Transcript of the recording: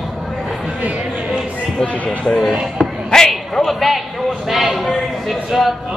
That's just gonna stay there. Hey, throw it back, throw it back. Six up.